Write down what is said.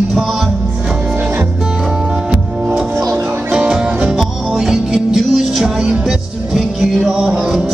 Apart. All you can do is try your best to pick it all.